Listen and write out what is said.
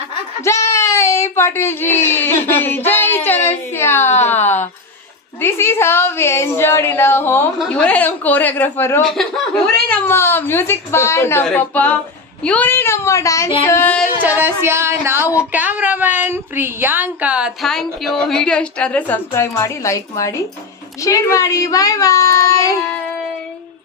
Jai Patil Ji, Jai Chaurasiya. This is how we enjoyed in our home. ಇವರೇ ನಮ್ಮ choreographer, ಇವರೇ ನಮ್ಮ music band, ನಮ್ಮ ಪಪ್ಪ, ಇವರೇ ನಮ್ಮ ಡ್ಯಾನ್ಸರ್ ಚರಸ್ಯ, ನಾವು cameraman Priyanka. Thank you. Video ಇಷ್ಟ ಆದ್ರೆ ಸಬ್ಸ್ಕ್ರೈಬ್ ಮಾಡಿ, ಲೈಕ್ ಮಾಡಿ, ಶೇರ್ ಮಾಡಿ. Bye bye.